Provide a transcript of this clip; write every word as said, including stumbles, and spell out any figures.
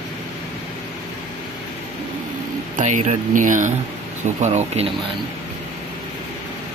Tie rod niya, super okay naman.